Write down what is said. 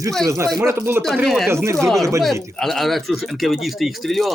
Звідки ви знаєте? Може, то були патріоти, а з них зробили бандитів. Але що ж НКВДісти їх стріляли?